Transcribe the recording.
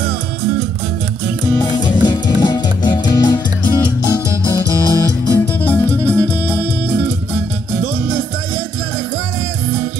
¿Dónde está Yetla de Juárez?